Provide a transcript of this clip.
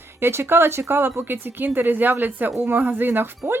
Я чекала, чекала, поки ці кіндери з'являться у магазинах в Польщі.